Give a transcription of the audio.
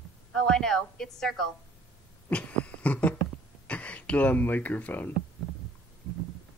Oh, I know, it's circle. To the microphone.